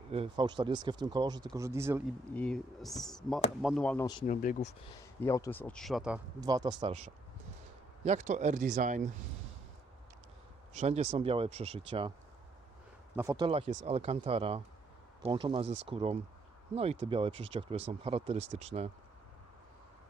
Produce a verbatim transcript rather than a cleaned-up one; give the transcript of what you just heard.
V czterdzieści w tym kolorze, tylko że diesel i, i z ma manualną skrzynią biegów i auto jest o trzy lata, dwa lata starsze. Jak to R-Design? Wszędzie są białe przeszycia. Na fotelach jest alcantara połączona ze skórą. No i te białe przeszycia, które są charakterystyczne.